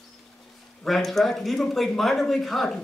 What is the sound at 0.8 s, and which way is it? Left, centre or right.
Speech, centre.